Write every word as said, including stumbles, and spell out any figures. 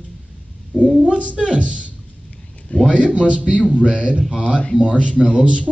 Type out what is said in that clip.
What's this? Why, it must be red hot marshmallow squash.